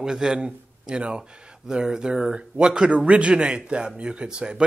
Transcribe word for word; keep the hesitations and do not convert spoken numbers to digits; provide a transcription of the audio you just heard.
within, you know, their, their what could originate them, you could say. But